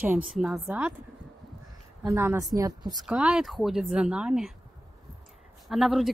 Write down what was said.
Возвращаемся назад. Она нас не отпускает, ходит за нами. Она вроде